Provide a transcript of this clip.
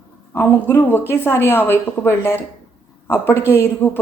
ఆ ముగ్గురు ఒకేసారి ఆ వైపుకు వెళ్ళారు. అప్పటికే ఇరుగు.